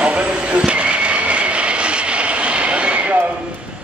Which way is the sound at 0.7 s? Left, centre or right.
Right.